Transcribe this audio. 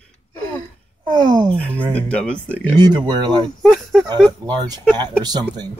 Oh, man. The dumbest thing ever. You need to wear, like, a large hat or something.